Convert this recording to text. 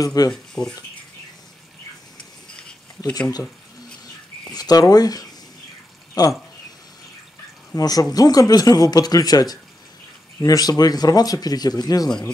USB порт. Зачем-то. Второй. А. Может, чтобы к двум компьютерам его подключать? Между собой информацию перекидывать? Не знаю.